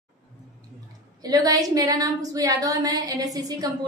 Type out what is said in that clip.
Hello guys, मेरा नाम खुशबू यादव है। मैं NSCC.